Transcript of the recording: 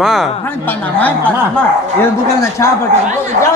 En Panamá, en Panamá. Y ellos buscan una chava porque ya.